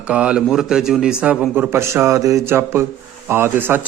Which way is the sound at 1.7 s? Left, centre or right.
Right.